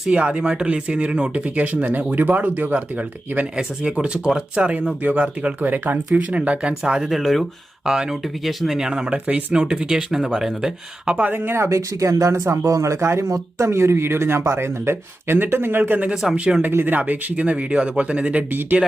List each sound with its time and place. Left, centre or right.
0.1 s speech: right
3.6 s speech: centre
5.6 s speech: right
6.1 s speech: right
7.1 s speech: centre
9.1 s speech: right; by 10.7 s centre
11.0 s speech: centre
11.5 s speech: right
15.8 s speech: right
16.7 s speech: right